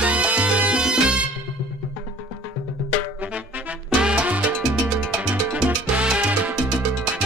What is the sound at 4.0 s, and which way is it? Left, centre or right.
Salsa music, centre.